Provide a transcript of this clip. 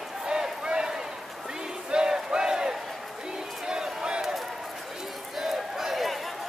Se puede, sí se puede, sí se puede, sí se puede.